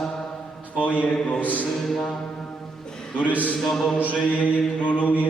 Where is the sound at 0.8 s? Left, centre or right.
Left.